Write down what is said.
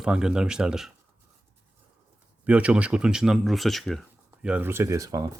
Falan göndermişlerdir. Bir açıyormuş, kutunun içinden Rusya çıkıyor. Yani Rus hediyesi falan.